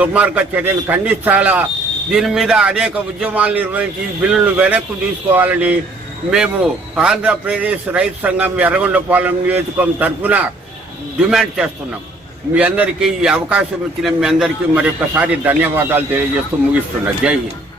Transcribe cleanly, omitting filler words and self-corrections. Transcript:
దుర్మార్గ చర్యలు ఖండించాలా. దీని మీద అనేక ఉద్యమాలు నిర్వహించి ఈ బిల్లును వెనక్కు తీసుకోవాలని మేము ఆంధ్రప్రదేశ్ రైతు సంఘం ఎర్రగొండపాలెం నియోజకవర్గం తరఫున డిమాండ్ చేస్తున్నాం. మీ అందరికీ ఈ అవకాశం ఇచ్చిన మీ అందరికీ మరొకసారి ధన్యవాదాలు తెలియజేస్తూ ముగిస్తున్నా. జై హింద్.